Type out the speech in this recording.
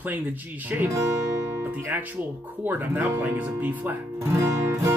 Playing the G shape, but the actual chord I'm now playing is a B flat.